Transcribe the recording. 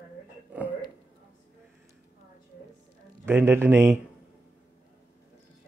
Bend at the knee.